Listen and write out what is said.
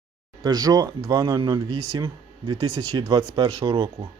Peugeot 2008 2021 року.